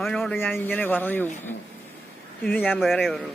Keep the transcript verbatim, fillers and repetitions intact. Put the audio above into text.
അവനോട് ഞാൻ ഇങ്ങനെ പറഞ്ഞു, ഇന്ന് ഞാൻ വേറെ ഒരു.